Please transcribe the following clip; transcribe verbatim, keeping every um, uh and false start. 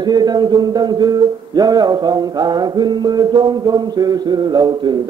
เสียตั้งซุ่มตั้งซื้อเยาเยาสองขาขึ้นมือจมจมซื้อซื้อเราจึง